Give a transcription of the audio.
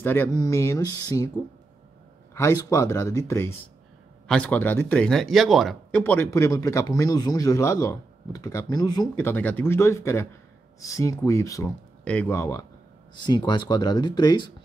Daria menos 5 raiz quadrada de 3. Raiz quadrada de 3, né? E agora? Eu poderia multiplicar por menos 1 os dois lados, ó. Multiplicar por menos 1, porque está negativo os dois, ficaria 5y é igual a 5 raiz quadrada de 3.